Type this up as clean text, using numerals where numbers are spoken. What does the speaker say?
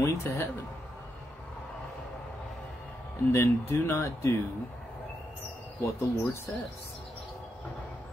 To heaven, and then do not do what the Lord says.